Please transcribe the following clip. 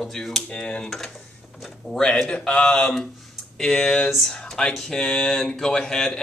Do in red is I can go ahead.